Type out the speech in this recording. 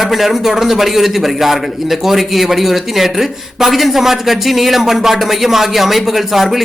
தரப்பினரும் தொடர்ந்து வலியுறுத்தி வருகிறார்கள். இந்த கோரிக்கையை வலியுறுத்தி நேற்று பகுஜன் சமாஜ் கட்சி, நீலம் பண்பாட்டு மையம் ஆகிய அமைப்புகள் சார்பில்